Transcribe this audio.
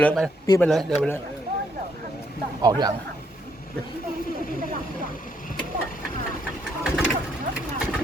เดินไปพี่ไปเลยเดินไปเลย ออกทีหลัง